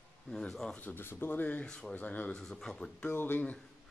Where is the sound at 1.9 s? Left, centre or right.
Left.